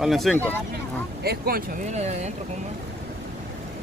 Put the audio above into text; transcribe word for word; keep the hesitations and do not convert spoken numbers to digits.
Valen cinco. Es concha, mira de adentro cómo es.